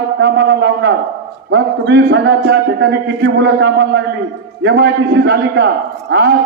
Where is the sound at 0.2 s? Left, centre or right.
Right.